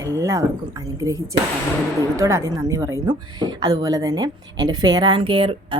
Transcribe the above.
എല്ലാവർക്കും അനുഗ്രഹിച്ച് തന്നതിന് ദൈവത്തോട് ആദ്യം നന്ദി പറയുന്നു. അതുപോലെ തന്നെ എന്റെ fair and care.